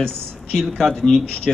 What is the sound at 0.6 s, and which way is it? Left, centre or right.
Speech, centre.